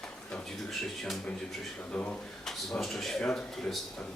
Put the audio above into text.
Prawdziwych chrześcijan będzie prześladował, zwłaszcza świat, który jest tak